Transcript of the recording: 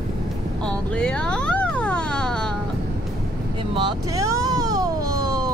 Andrea et Matteo.